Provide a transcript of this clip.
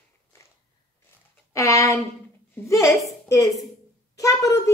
And this is capital